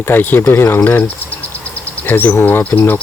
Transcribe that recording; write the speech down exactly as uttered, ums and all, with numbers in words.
ใต้คลิปด้วยพี่น้องเด้อ เดี๋ยวสิฮู้ว่าเป็นนก